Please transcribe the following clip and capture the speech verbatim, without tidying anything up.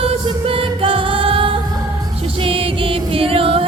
싶을까? 휴식이 필요해.